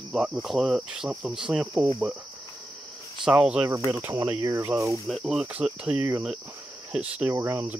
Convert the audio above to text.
Like the clutch, something simple, but saw's every bit of 20 years old, and it looks it too, and it still runs.